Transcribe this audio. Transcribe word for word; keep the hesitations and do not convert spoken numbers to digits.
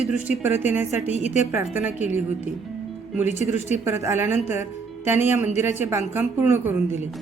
दृष्टी परत येण्यासाठी इथे प्रार्थना केली होती. मुलीची दृष्टी परत आल्यानंतर त्याने या मंदिराचे बांधकाम पूर्ण करून दिले.